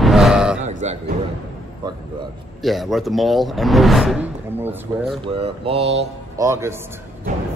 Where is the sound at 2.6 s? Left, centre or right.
Centre.